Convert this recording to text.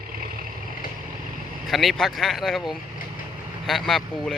คันนี้พักฮะนะครับผม ฮะมาปูเลย